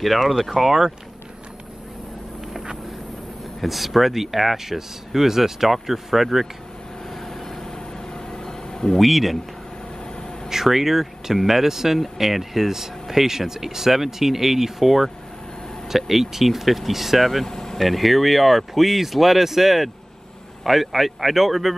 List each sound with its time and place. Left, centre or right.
0.0 s speech: centre
3.6 s speech: centre
7.2 s a sound: centre
8.9 s speech: centre
10.5 s speech: centre
17.5 s vehicle: centre
17.7 s speech: centre